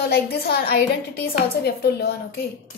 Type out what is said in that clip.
So like this, our identities also we have to learn, okay?